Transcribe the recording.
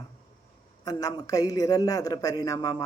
ನಮ್ಮ ಕೈಲಿರಲ್ಲ ಅದರ ಪರಿಣಾಮ.